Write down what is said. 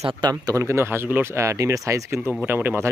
ছাড়তাম তখন কিন্তু হাঁসগুলোর ডিমের সাইজ কিন্তু মোটামুটি মাঝারি।